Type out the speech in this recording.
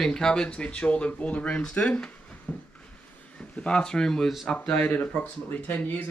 Cupboards, which all the rooms do. The bathroom was updated approximately 10 years